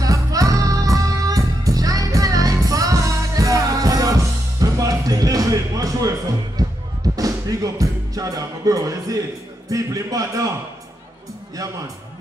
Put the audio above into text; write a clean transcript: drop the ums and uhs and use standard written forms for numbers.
Big up Chada, my bro, you see it? People in bad now. Yeah, man.